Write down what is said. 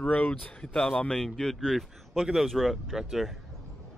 Roads. I mean, good grief. Look at those ruts right there.